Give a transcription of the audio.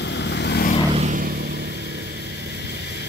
(no speech)